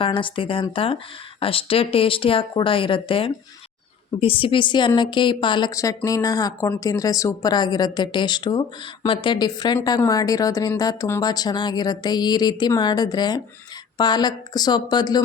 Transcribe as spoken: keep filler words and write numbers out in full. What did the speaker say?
ಕಾಣಿಸ್ತಿದೆ ಅಂತ. ಅಷ್ಟೇ ಟೇಸ್ಟಿಯಾಗಿ ಕೂಡ ಇರುತ್ತೆ. ಬಿಸಿ ಬಿಸಿ ಅನ್ನಕ್ಕೆ ಈ ಪಾಲಕ್ ಚಟ್ನಿನ ಹಾಕ್ಕೊಂಡು ತಿಂದರೆ ಸೂಪರಾಗಿರುತ್ತೆ ಟೇಸ್ಟು. ಮತ್ತು ಡಿಫ್ರೆಂಟಾಗಿ ಮಾಡಿರೋದ್ರಿಂದ ತುಂಬ ಚೆನ್ನಾಗಿರುತ್ತೆ. ಈ ರೀತಿ ಮಾಡಿದ್ರೆ ಪಾಲಕ್ ಸೊಪ್ಪು ಬದಲು.